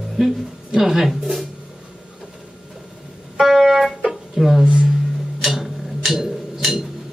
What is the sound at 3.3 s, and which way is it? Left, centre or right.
Music, centre.